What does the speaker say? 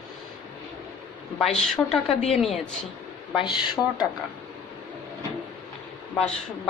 2200 টাকা দিয়ে নিয়েছি, 2200 টাকা।